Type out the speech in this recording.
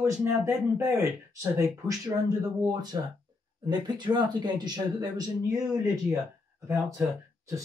Was now dead and buried, so they pushed her under the water and they picked her out again to show that there was a new Lydia about to